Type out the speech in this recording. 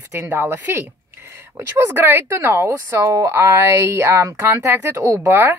$15 fee, which was great to know. So I contacted Uber.